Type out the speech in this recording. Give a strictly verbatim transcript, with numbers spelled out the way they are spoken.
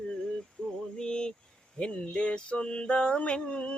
നിൽക്കൂ നീ എന്റെ സ്വന്തമെൻ.